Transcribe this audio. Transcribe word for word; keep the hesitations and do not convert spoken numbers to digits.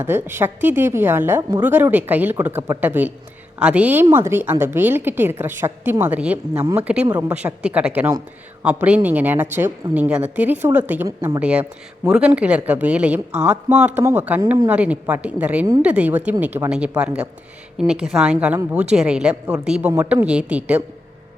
அது சக்தி தேவியால் முருகருடைய கையில் கொடுக்கப்பட்ட வேல். அதே மாதிரி அந்த வேல்கிட்டே இருக்கிற சக்தி மாதிரியே நம்மக்கிட்டேயும் ரொம்ப சக்தி கிடைக்கணும் அப்படின்னு நீங்கள் நினச்சி நீங்கள் அந்த திரிசூலத்தையும் நம்முடைய முருகன் கீழே இருக்க வேலையும் ஆத்மார்த்தமாக உங்கள் கண்ணு முன்னாடி நிப்பாட்டி இந்த ரெண்டு தெய்வத்தையும் இன்றைக்கி வணங்கி பாருங்கள். இன்றைக்கி சாயங்காலம் பூஜை அறையில் ஒரு தீபம் மட்டும் ஏற்றிட்டு.